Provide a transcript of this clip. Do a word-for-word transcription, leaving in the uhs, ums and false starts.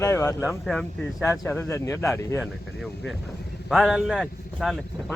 આવ્યા એટલે અમથે અમથી ચાર ચાર હજારની અડાડી છે, નકર એવું છે. ભાઈ હાલ ચાલે.